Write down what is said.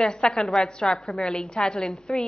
Their second Red Stripe Premier League title in 3